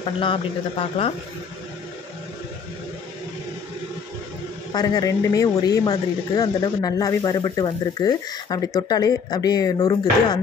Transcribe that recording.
பண்ணலாம் அப்படின்றத பார்க்கலாம். பாருங்கள், ரெண்டுமே ஒரே மாதிரி இருக்குது. அந்தளவுக்கு நல்லாவே வறுபட்டு வந்திருக்கு. அப்படி தொட்டாலே அப்படியே நொறுங்குது.